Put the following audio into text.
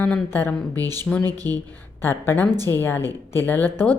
అనంతరం భీష్మునికి తర్పణం చేయాలి. తిలలతో.